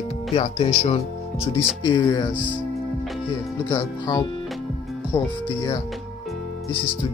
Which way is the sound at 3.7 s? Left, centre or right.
Centre.